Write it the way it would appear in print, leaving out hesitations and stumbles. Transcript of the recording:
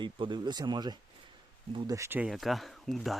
І подивлюся, може, буде ще яка удача.